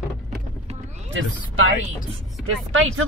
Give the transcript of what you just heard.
Despite. Despite.